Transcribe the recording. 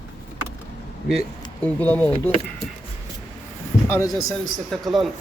Bir uygulama oldu. Araca serviste takılan